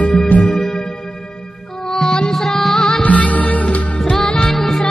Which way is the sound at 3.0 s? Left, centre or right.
Left.